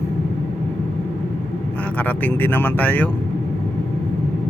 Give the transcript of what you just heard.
Makakarating din naman tayo.